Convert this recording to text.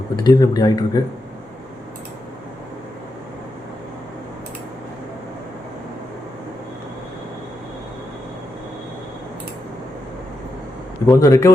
இப்போ திடீர்னு இப்படி ஆகிட்டு இருக்கு. இப்போ வந்து.